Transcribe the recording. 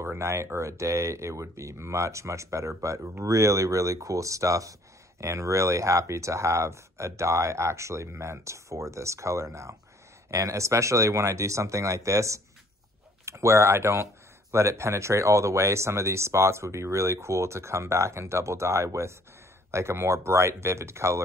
Overnight or a day, it would be much, much better, but really, really cool stuff, and really happy to have a dye actually meant for this color now. And especially when I do something like this, where I don't let it penetrate all the way, some of these spots would be really cool to come back and double dye with like a more bright, vivid color.